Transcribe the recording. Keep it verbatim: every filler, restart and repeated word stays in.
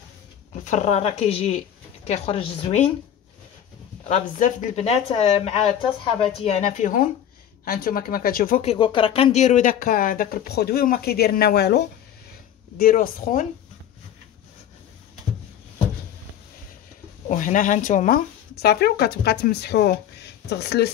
الفراره كيجي كيخرج زوين. راه بزاف د البنات مع حتى صحاباتي أنا فيهم، هانتوما كما كتشوفوا كيقولك راه كنديروا داك داك ال produit وما كيدير لنا والو، ديروه سخون. وهنا هانتوما صافي، وكتبقى تمسحوه تغسلوا.